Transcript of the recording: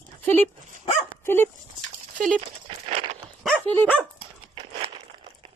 Philipp, Philipp, Philipp, Philipp.